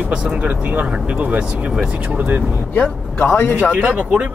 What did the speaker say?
पसंद करती हैं और हड्डी को वैसी की वैसी छोड़ देती हैं। यार कहा ये जाता है, मकोड़े।